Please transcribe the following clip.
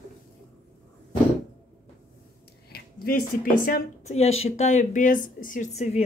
250, я считаю, без сердцевины.